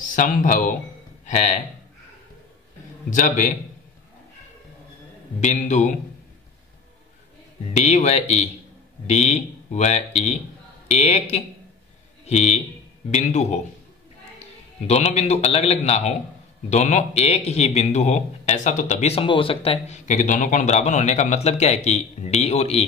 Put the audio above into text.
संभव है जब बिंदु डी व ई एक ही बिंदु हो, दोनों बिंदु अलग अलग ना हो, दोनों एक ही बिंदु हो। ऐसा तो तभी संभव हो सकता है क्योंकि दोनों कोण बराबर होने का मतलब क्या है कि डी और ई।